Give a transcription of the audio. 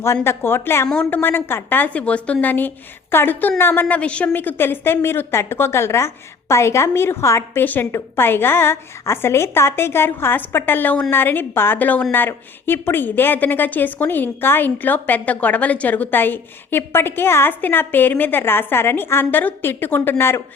100 కోట్ల అమౌంట్ మనం కట్టాల్సి వస్తుందని, కడుతున్నామన్న విషయం మీకు తెలిస్తే మీరు తట్టుకోగలరా? పైగా మీరు హార్ట్ పేషెంట్, పైగా అసలే తాతయ్య గారు హాస్పిటల్లో ఉన్నారని బాధలో ఉన్నారు. ఇప్పుడు ఇదే అదనగా చేసుకుని ఇంకా ఇంట్లో పెద్ద గొడవలు జరుగుతాయి. ఇప్పటికే ఆస్తి నా పేరు మీద రాశారని అందరూ తిట్టుకుంటున్నారు.